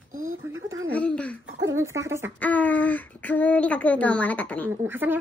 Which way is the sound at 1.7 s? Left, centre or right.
Centre.